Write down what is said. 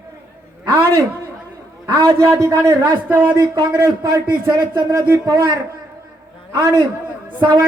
आणि आज या ठिकाणी राष्ट्रवादी काँग्रेस पार्टी शरदचंद्रजी पवार आणि सावंत.